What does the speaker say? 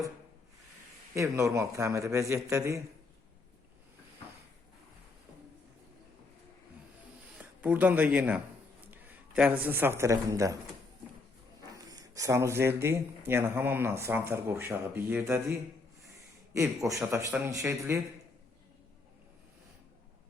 Ev normal təmiri vəziyyətdədir. Buradan da yenə dəhlizin sağ tərəfində sanuzeldir. Yəni hamamla sanitar qovşağı bir yerdədir. Ev qoşa daşdan inşa edilib.